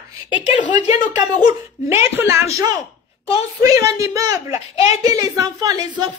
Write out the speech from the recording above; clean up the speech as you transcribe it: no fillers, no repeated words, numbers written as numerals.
Et qu'elle revienne au Cameroun, mettre l'argent, construire un immeuble, aider les enfants, les orphelins.